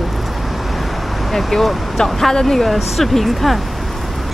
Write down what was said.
要给我找他的那个视频看。